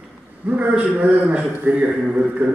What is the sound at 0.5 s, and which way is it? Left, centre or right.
A man's voice, right.